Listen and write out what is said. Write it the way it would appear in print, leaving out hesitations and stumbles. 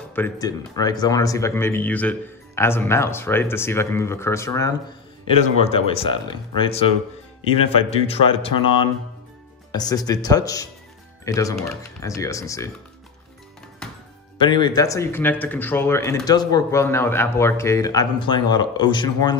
But it didn't, right? Because I wanted to see if I can maybe use it as a mouse, right? To see if I can move a cursor around. It doesn't work that way, sadly, right? So even if I do try to turn on AssistiveTouch, it doesn't work, as you guys can see. But anyway, that's how you connect the controller, and it does work well now with Apple Arcade. I've been playing a lot of Oceanhorn.